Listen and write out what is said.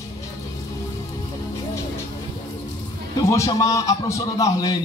Eu vou chamar a professora Darlene.